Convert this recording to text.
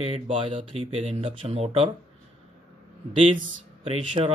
By the three-phase induction motor. This pressure.